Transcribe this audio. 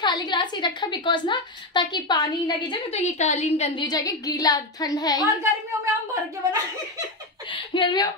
खाली गिलास ही रखा because ना, ताकि पानी ना गिर जाए, तो ये कालीन गंदी हो जाएगी, गीला ठंड है। और गर्मियों में हम भर के बनाएंगे। गर्मियों।